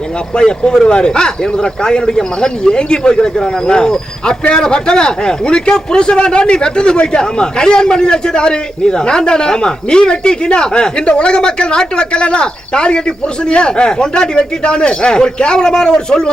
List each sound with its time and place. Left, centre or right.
0.3 s a man's voice: left